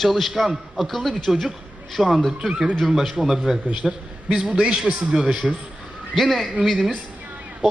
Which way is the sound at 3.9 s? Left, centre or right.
Right.